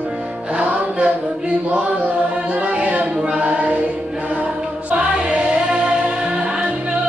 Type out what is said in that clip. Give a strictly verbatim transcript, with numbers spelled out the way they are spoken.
I'll never be more loved than I am right now. I am. I know.